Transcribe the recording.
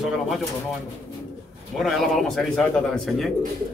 Que era macho, pero no vengo. Bueno, ya la paloma ceniza esta te la enseñé.